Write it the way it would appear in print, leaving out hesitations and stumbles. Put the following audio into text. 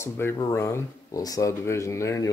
Beaver Run, little subdivision there, and you'll